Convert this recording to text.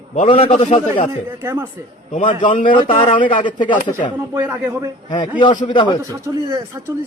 বলো না কত সাল থেকে আছে? ক্যাম্প আছে। তোমার জন্মেরও তার অনেক আগের থেকে আছে ক্যাম্প। 97-এর আগে হবে। হ্যাঁ, কি অসুবিধা হয়েছে? 47।